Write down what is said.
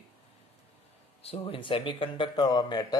So in semiconductor or metal.